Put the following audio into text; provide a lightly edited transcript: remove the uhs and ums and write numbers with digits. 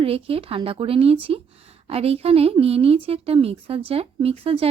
রেখে ঠান্ডা করে নিয়েছি। আর এইখানে নিয়ে নিয়েছি একটা মিক্সার জার।